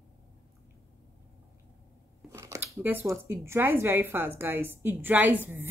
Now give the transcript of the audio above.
Guess what? It dries very fast, guys. It dries.